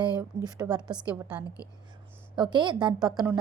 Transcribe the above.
Gift పర్పస్కి ఇవ్వటానికి. Okay, దాని పక్కన ఉన్న.